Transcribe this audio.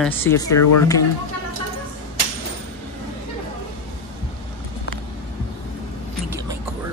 See if they're working. Let me get my cord.